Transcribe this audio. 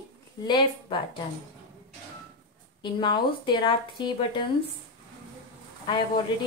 left button. In mouse there are three buttons. I have already